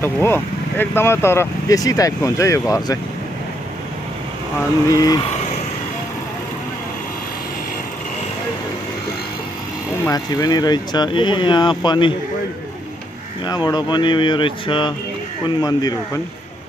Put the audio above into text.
हो एकदमै, तर देशी टाइपको हुन्छ यो घर चाहिँ। अनि माथि पनि रहेछ, ए यहाँ पनि, यहाँबाट पनि उयो रहेछ, कुन मन्दिर हो पनि।